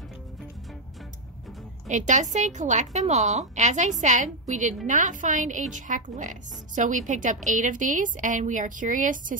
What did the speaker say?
It does say collect them all. As I said, we did not find a checklist. So we picked up 8 of these and we are curious to